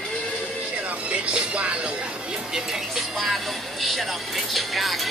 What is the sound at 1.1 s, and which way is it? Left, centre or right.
Music, right.